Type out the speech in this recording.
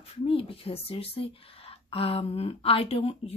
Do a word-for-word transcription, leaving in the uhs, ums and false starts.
For me, because seriously, um, I don't